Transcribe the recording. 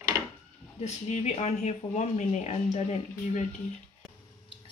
Just leave it on here for 1 minute and then it'll be ready.